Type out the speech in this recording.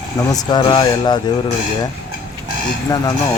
ನಮಸ್ಕಾರ ಎಲ್ಲ ದೇವರುಗಳಿಗೆ. ಇದನ್ನ ನಾನು.